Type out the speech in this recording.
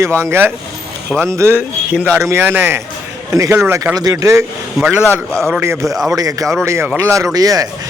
வாங்க, வந்து இந்த அருமையான நிகழ்வில் கலந்துக்கிட்டு வள்ளலார் அவருடைய வள்ளலாருடைய.